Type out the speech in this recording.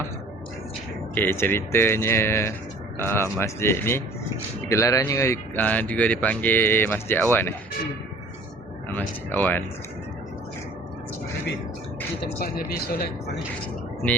Okey, ceritanya masjid ni gelarannya juga dipanggil Masjid Awan eh. Masjid Awan. Ini tempat Nabi solat. Ni.